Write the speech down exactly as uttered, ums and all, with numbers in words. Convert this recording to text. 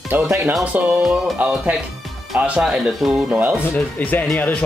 I will attack now, so I'll attack Ahsha and the two Noels. Is there any other choice?